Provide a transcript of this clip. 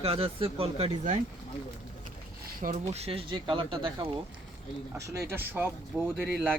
কাজ আছে, কলকা ডিজাইন। সর্বশেষ যে কালারটা দেখাবো, আসলে এটা সব বউদেরই লাগে।